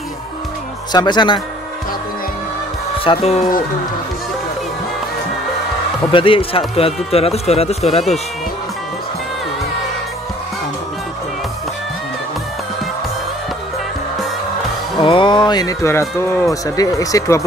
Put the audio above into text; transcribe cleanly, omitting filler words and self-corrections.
Sampai sana. Satunya ini. Satu. Oh, berarti 200 200 200. Oh, ini 200. Jadi isi 20.